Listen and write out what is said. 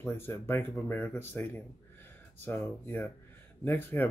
Place at Bank of America Stadium. So, yeah. Next we have